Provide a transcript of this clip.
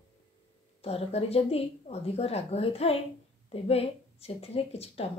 ତରକାରୀ ଯଦି ଅଧିକ ରାଗ ହୋଇଥାଏ, ତେବେ ସେଥିରେ କିଛି ଟମାଟୋ।